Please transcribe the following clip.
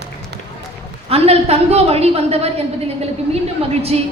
அண்ணல் தங்கோ வழி வந்தவர் என்பதில் எங்களுக்கு மீண்டும் மகிழ்ச்சி.